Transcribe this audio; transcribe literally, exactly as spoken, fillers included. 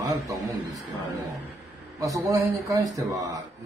あると思うんですけども、はい。まあ、そこら辺に関しては。